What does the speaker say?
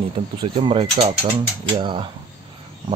Tentu saja mereka akan ya.